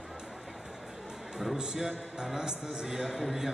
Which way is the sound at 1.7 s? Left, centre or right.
Centre.